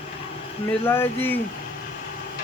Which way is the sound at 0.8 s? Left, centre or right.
Centre.